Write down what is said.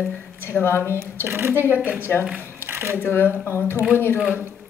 제가 마음이 조금 흔들렸겠죠. 그래도 동훈이로.